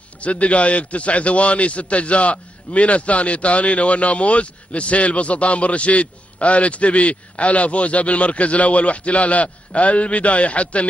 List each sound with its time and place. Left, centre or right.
0.2 s a man's voice: left